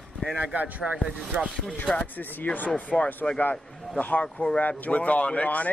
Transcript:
And I got tracks. I just dropped 2 tracks this year so far. So I got the hardcore rap joint with Onyx.